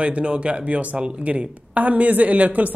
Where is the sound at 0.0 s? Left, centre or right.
Right.